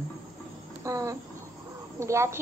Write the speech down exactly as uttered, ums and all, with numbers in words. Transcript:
উম, দিয়া।